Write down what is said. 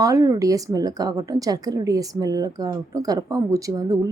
பாலினுடைய ஸ்மெல்லுக்காகட்டும் சர்க்கரையுடைய ஸ்மெல்லுக்காகட்டும் கரப்பான்பூச்சி வந்து.